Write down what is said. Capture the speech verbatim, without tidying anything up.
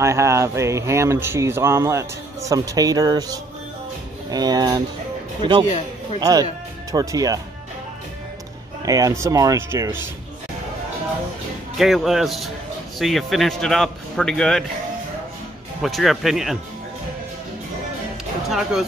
I have a ham and cheese omelet, some taters, and tortilla, you know, tortilla. Uh, tortilla, and some orange juice. Okay, Liz, see you finished it up pretty good. What's your opinion? The tacos.